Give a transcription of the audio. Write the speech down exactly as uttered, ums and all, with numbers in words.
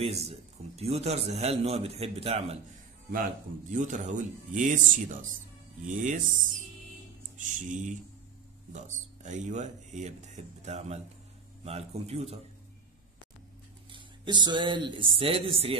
With computers؟ هل نهى بتحب تعمل مع الكمبيوتر؟ هقول yes she does. Yes she does. أيوة، هي بتحب تعمل مع الكمبيوتر. السؤال السادس.